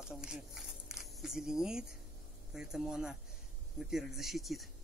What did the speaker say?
Это уже зеленеет, поэтому она, во-первых, защитит.